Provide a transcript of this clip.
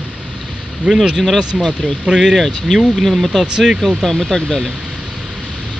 Вынужден рассматривать, проверять, не угнан мотоцикл там и так далее.